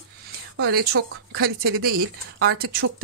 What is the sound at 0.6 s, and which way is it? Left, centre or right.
Speech, right.